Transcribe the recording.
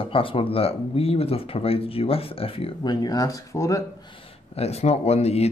A password that we would have provided you with when you ask for it. It's not one that you